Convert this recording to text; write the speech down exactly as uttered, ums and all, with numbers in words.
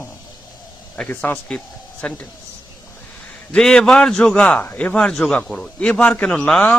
একটি সংস্কৃত সেন্টেন্স যে এবার যোগা, এবার যোগা করো। এবার কেন না?